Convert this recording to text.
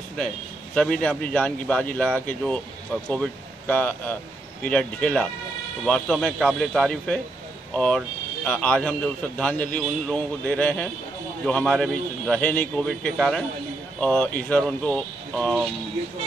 ने सभी ने अपनी जान की बाजी लगा के जो कोविड का पीरियड झेला, तो वास्तव में काबिल तारीफ़ है। और आज हम जो श्रद्धांजलि उन लोगों को दे रहे हैं जो हमारे बीच रहे नहीं कोविड के कारण, और ईश्वर उनको।